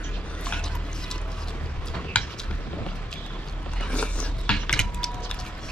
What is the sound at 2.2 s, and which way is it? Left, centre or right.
Tick-tock, left.